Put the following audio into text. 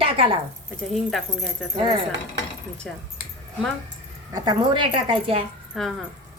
टाकायला. अच्छा, हिंग टाकून घ्यायचा थोडासा. अच्छा, मग? आता मोहऱ्या टाकायच्या. हां हां.